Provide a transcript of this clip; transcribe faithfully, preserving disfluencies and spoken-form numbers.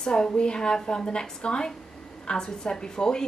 So we have um, the next guy. As we said before, he